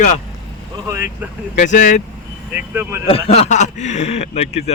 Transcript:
हो, एकदम. कसे आहेत? एकदम मजा. नक्कीच.